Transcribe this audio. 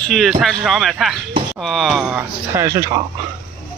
去菜市场买菜啊，菜市场。